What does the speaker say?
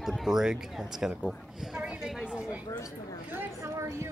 The Brig, that's kind of cool.